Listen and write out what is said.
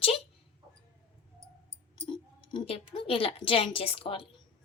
ఇంకెప్పుడు ఇలా జాయిన్ చేసుకోవాలి.